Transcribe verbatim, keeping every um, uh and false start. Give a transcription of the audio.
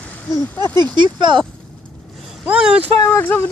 I think he fell. Well, there was fireworks over.